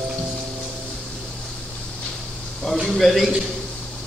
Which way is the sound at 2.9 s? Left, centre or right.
Centre.